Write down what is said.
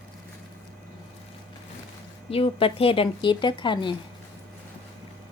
อยู่ประเทศอังกฤษเด้อค่ะนี่